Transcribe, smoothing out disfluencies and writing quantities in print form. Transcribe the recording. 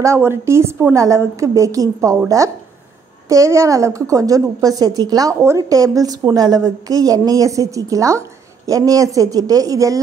ஒரு டீஸ்பூன் அளவுக்கு baking powder, தேவையான அளவுக்கு கொஞ்சம் உப்பை சேர்த்திக்கலாம். ஒரு டேபிள் ஸ்பூன் அளவுக்கு எண்ணெயை சேர்த்திக்கலாம். எண்ணெயை சேர்த்திட்டு.